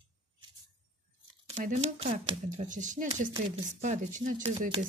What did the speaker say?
Mai dăm o carte pentru acest. Cine acest trei de spade? Cine acest doi de